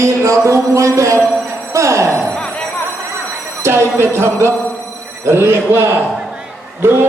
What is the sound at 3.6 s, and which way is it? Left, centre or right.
Speech, right.